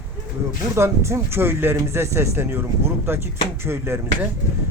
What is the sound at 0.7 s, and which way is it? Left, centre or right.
Speech, right.